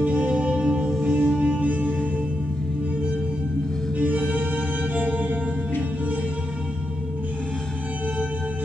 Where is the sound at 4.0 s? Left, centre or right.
Right.